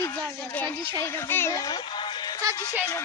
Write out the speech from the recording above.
Widzowie, co dzisiaj robimy? Co dzisiaj robimy?